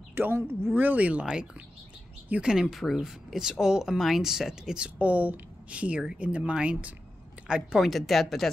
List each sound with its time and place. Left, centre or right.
0.1 s speech: right
1.2 s speech: centre
2.7 s speech: centre
4.8 s speech: right
7.8 s speech: centre